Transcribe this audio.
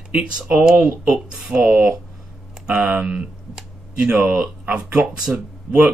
It's all up for, you know, I've got to work.